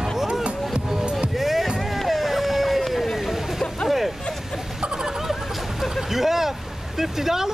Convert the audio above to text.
Hey, you have $50?